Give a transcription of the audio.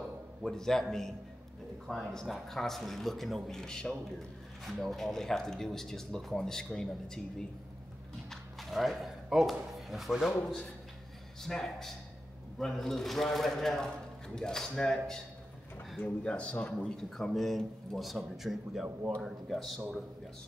What does that mean? That the client is not constantly looking over your shoulder. You know, all they have to do is just look on the screen on the TV. All right. Oh, and for those snacks, we're running a little dry right now. We got snacks. And then we got something where you can come in. You want something to drink? We got water. We got soda. We got